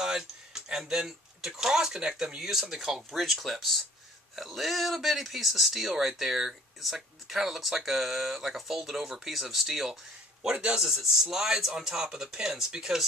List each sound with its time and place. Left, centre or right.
0.0 s speech: centre
10.4 s a man's voice: right
10.8 s speech: centre